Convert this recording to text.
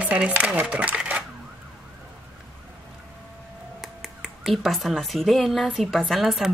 Usar este otro. Y pasan las sirenas y pasan las